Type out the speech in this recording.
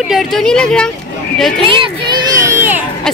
डर तो नहीं लग रहा? डर तो नहीं?